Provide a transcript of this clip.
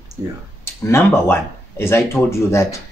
Yeah. Number one, as I told you that